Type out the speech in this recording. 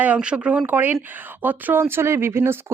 অংশগ্রহণ করেন অত্র অঞ্চলের বিভিন্ন স্কুল।